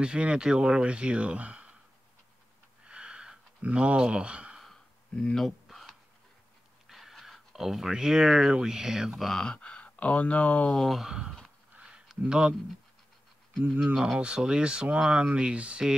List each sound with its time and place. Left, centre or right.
0.0 s speech: centre
2.8 s a sound: centre
5.3 s a sound: centre
6.9 s speech: centre
9.2 s speech: centre; by 10.8 s left
11.1 s speech: centre
11.8 s a sound: centre
13.6 s speech: centre
13.9 s speech: centre